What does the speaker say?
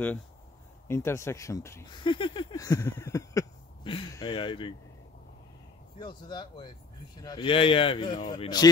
Intersection 3. Hey, how you doing? Fields are that way. Yeah, we know, we know.